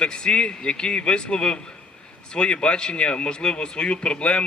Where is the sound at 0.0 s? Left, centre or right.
Left.